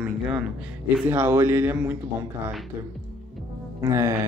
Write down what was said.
Me engano, esse Raul, ele é muito bom kiter.